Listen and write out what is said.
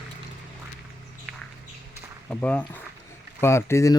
അപ്പോൾ പാർട്ടി ഇതിന്.